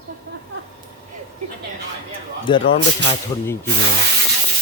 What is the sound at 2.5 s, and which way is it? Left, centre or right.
Speech, centre.